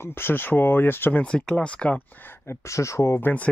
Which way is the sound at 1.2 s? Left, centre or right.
Centre.